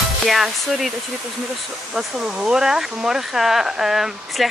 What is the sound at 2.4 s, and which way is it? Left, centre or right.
Speech, centre.